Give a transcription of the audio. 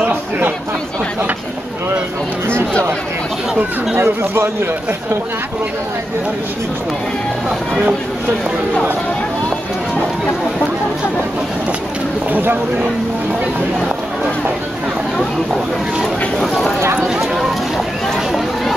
진짜 to przyjmuję wyzwanie.